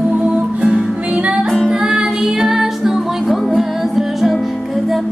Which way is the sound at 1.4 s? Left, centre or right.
Centre.